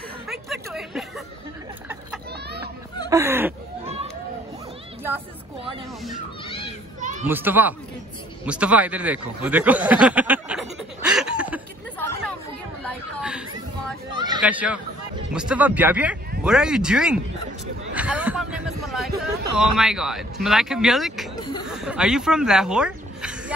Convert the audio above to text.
Big twin. Glasses squad है हम। Mustafa, Mustafa इधर देखो, वो देखो। कितने ज्यादा नाम हो गए, Malaika, Mustafa, Kashaf. Mustafa Biabir, what are you doing? Hello, my name is Malaika. Oh my God, Malaika Malik, are you from Lahore?